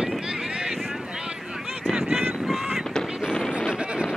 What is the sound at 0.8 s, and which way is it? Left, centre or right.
Boat, centre.